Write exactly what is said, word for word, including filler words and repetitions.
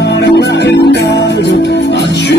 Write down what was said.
Älgad.